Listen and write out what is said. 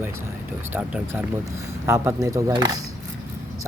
Guys, ito starter carbon. Apat na ito, guys. Sa